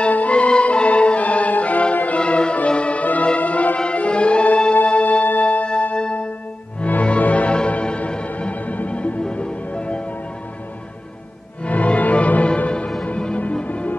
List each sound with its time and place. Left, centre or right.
0.1 s music: left
7.1 s music: left
7.5 s music: left
11.6 s music: left
13.7 s music: left